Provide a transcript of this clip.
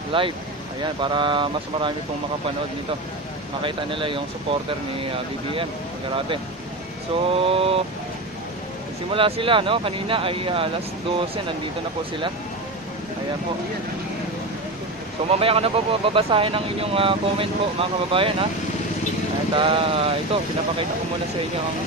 Live. Ayan, para mas marami pong makapanood nito. Makita nila yung supporter ni BBM. Grabe. So, simula sila, no? Kanina ay alas 12, nandito na po sila. Ayan po. So, mamaya ko na po babasahin ang inyong comment po, mga kababayan, ha? At ito, pinapakita ko muna sa inyo ang